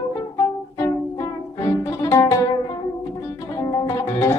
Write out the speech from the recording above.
(no speech)